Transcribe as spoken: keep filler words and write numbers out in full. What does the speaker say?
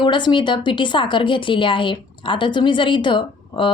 एवढंच मी इथं पिठी साखर घेतलेली आहे. आता तुम्ही जर इथं